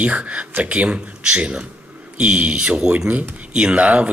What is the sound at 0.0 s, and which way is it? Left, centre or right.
Speech, right.